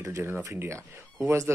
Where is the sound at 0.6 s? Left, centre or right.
Right.